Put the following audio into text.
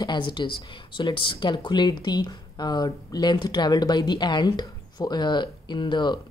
As it is. So let's calculate the length traveled by the ant for in the